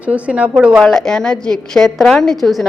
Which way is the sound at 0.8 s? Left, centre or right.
Centre.